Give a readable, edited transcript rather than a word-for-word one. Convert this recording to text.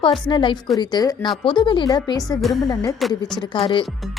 Personal life குறித்து நான் பொதுவெளியில பேச விரும்பலன்னு தெரிவிச்சிருக்காரு.